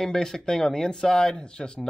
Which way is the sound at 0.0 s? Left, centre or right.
Centre.